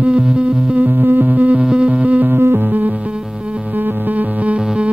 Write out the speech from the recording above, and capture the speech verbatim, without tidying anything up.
(no speech)